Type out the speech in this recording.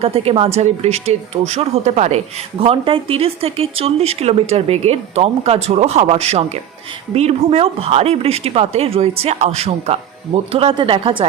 থেকে মাঝারি বৃষ্টির দোসর হতে পারে ঘন্টায় 30 থেকে 40 কিলোমিটার বেগে দমকা ঝোড়ো হাওয়ার সঙ্গে। বীরভূমেও ভারী বৃষ্টিপাতে রয়েছে আশঙ্কা। মধ্যরাতে দেখা যায়।